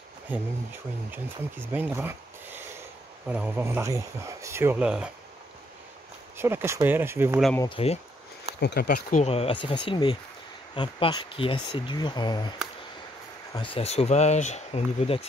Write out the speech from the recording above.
Il y a même, je vois une jeune femme qui se baigne là-bas. Voilà, on arrive sur la cachoeira, je vais vous la montrer. Donc un parcours assez facile, mais un parc qui est assez dur, assez sauvage au niveau d'accès.